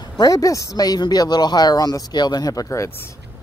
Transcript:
Rapists may even be a little higher on the scale than hypocrites.